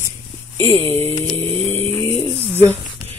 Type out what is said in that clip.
Is.